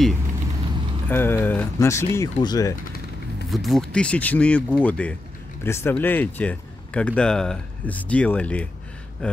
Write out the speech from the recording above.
И нашли их уже в 2000-е годы. Представляете, когда сделали.